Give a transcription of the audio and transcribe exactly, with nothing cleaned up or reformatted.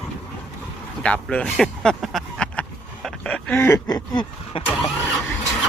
ดับเลย